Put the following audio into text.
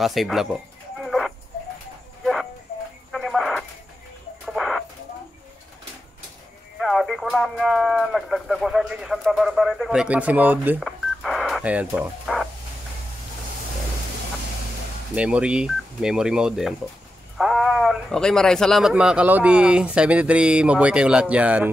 Naka-save na po. Abi ko lang nga nagdagdagosan niyo Santa Barbara. Frequency mode. Ayan po. Memory mode, ayan po. Okay, maraming salamat mga kalodi. 73, mabuhay kayong lahat dyan.